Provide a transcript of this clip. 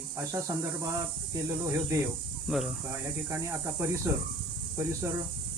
अशा संदर्भात केलेलो हे देव. या ठिकाणी आता परिसर परिसर.